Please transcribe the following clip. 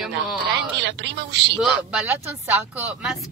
Prendi la prima uscita. Boh, ballato un sacco, ma.